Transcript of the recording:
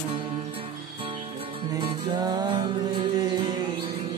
Nei zale.